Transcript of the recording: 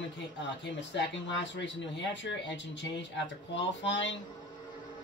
Came in second last race in New Hampshire. Engine change after qualifying.